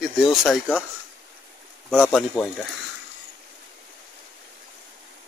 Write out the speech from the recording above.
ये देवसाई का बड़ा पानी पॉइंट है।